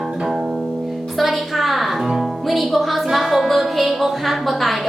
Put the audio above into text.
สวัสดีค่ะ มื้อนี้พวกเฮาสิมา cover เพลงอกหักบ่ตายด